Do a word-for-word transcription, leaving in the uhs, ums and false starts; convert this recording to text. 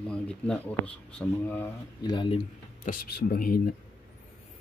Mga gitna or sa mga ilalim. Tapos sobrang hina.